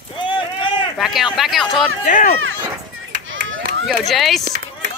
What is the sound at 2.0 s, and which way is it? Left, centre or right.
Speech, left.